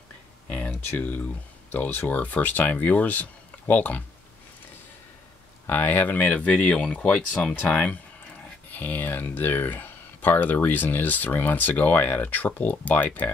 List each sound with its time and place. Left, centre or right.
0.7 s speech: left
5.7 s speech: left